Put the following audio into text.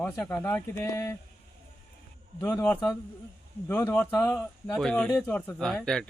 हांव शकना कितें 2 वर्सां, 2 वर्सां ना ते पयलीं. 2.5 वर्सां जाय. त्या.